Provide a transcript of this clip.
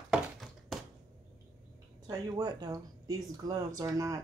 Tell you what though, these gloves are not.